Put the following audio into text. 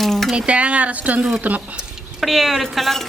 நீ தேங்காய் அரைச்சிட்டு வந்து ஊற்றணும். அப்படியே ஒரு கலர்.